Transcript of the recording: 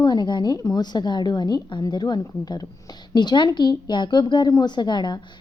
అనగానే మోసగాడు అని అందరూ అనుకుంటారు. నిజానికి యాకోబు గారు మోసగాడా?